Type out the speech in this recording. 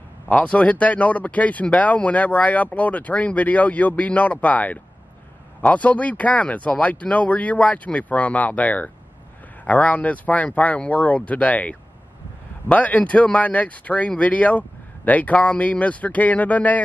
Also, hit that notification bell. Whenever I upload a train video, you'll be notified. Also, leave comments. I'd like to know where you're watching me from out there around this fine, fine world today. But until my next train video, they call me Mr. Canada.